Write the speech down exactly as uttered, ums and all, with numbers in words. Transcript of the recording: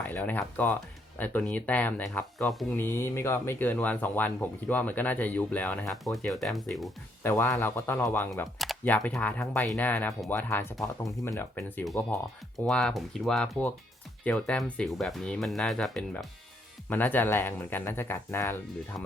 แล้วนะครับ ก็ตัวนี้แต้มนะครับ ก็พรุ่งนี้ไม่ก็ไม่เกินวัน สอง วัน ผมคิดว่ามันก็น่าจะยุบแล้วนะครับพวกเจลแต้มสิว แต่ว่าเราก็ต้องระวังแบบอย่าไปทาทั้งใบหน้านะ ผมว่าทาเฉพาะตรงที่มันแบบเป็นสิวก็พอ เพราะว่าผมคิดว่าพวกเจลแต้มสิวแบบนี้มันน่าจะเป็นแบบ มันน่าจะแรงเหมือนกันน่าจะกัดหน้าหรือทำ